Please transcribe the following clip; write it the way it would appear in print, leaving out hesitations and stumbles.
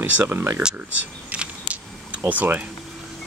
27 megahertz. Also, I